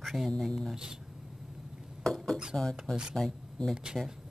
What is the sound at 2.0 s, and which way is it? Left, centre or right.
Dishes, centre.